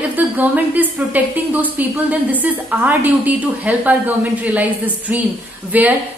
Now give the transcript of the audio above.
If the government is protecting those people, then this is our duty to help our government realize this dream where